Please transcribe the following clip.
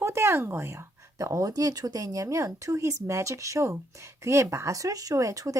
초대한 거예요. 근데 어디에 초대했냐면 to his magic show. 그의 마술쇼에 초대.